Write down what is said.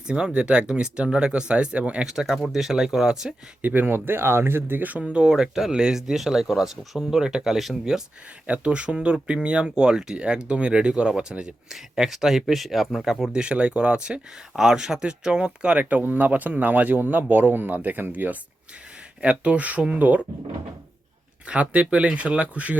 Maximum, যেটা একদম standard একটা সাইজ এবং এক্সট্রা কাপড় দিয়ে সেলাই করা আছে হিপের মধ্যে। আর নিচের দিকে সুন্দর একটা লেস দিয়ে সেলাই করা আছে। খুব সুন্দর একটা কালেকশন ভিউয়ার্স, এত সুন্দর প্রিমিয়াম কোয়ালিটি একদমই রেডি করা পাচ্ছেন। এই যে এক্সট্রা হিপে আপনার কাপড় দিয়ে সেলাই করা আছে। আর সাথে চমৎকার একটা ওন্না পাচ্ছেন, নামাজি ওন্না, বড় ওন্না। দেখেন ভিউয়ার্স, এত সুন্দর, হাতে পেলে ইনশাল্লাহ খুশি।